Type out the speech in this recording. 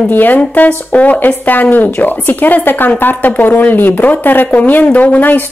Pendientes o este anillo. Si quieres decantarte por un libro, te recomiendo una